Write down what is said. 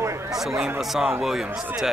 Salim Hassan Williams, attack.